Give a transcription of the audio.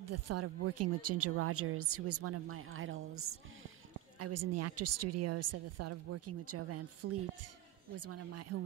The thought of working with Ginger Rogers, who was one of my idols. I was in the actor's studio, so the thought of working with Jo Van Fleet was one of my, who